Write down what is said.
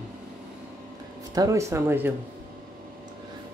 Второй санузел.